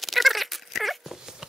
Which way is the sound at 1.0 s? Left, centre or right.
Centre.